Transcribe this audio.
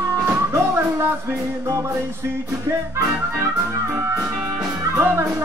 Nobody loves me, nobody seems to care. Nobody.